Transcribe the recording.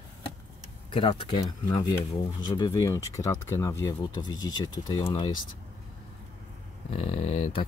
Kratkę nawiewu. Żeby wyjąć kratkę nawiewu, to widzicie, tutaj ona jest tak.